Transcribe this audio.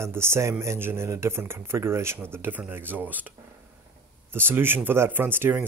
And the same engine in a different configuration with a different exhaust. The solution for that front steering